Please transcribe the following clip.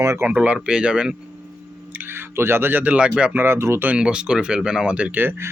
Controller পেয়ে যাবেন। তো যাদের যাদের লাগবে আপনারা দ্রুত ইনবক্স করে ফেলবেন আমাদেরকে।